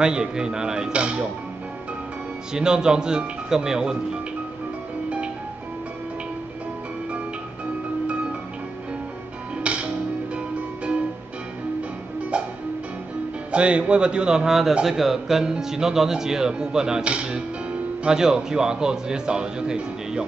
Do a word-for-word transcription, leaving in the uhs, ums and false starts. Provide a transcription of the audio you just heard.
它也可以拿来这样用，行动装置更没有问题。所以 Webduino 它的这个跟行动装置结合的部分呢，啊，其实它就有 Q R code 直接扫了就可以直接用。